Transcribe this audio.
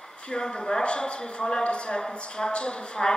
During the workshops we followed a certain structure defined.